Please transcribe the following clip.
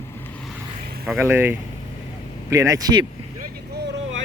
เขาก็เลยเปลี่ยนอาชีพ